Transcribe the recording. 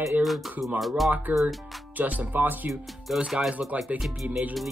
Kumar Rocker, Justin Foscue. Those guys look like they could be major league